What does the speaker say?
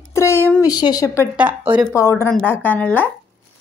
ഇത്രയും വിശേഷപ്പെട്ട ഒരു പൗഡർ ഉണ്ടാക്കാനുള്ള